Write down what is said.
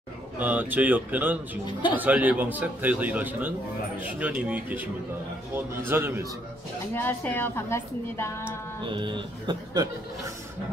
제 옆에는 지금 자살예방센터에서 일하시는 수녀님이 계십니다. 한번 인사 좀 해주세요. 안녕하세요. 반갑습니다. 네.